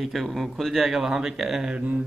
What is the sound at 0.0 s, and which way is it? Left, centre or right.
Speech, centre.